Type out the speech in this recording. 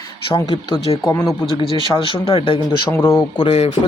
সংক্ষিপ্ত যে কমন উপযোগী যে সাজেশনটা, এটা কিন্তু সংগ্রহ করে।